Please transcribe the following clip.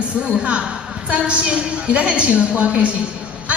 15号张欣，伊咧现场的歌曲是。